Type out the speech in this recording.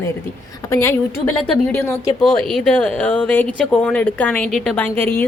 കരുതി. അപ്പം ഞാൻ യൂട്യൂബിലൊക്കെ വീഡിയോ നോക്കിയപ്പോൾ ഇത് വേവിച്ച കോൺ എടുക്കാൻ വേണ്ടിയിട്ട് ഭയങ്കര.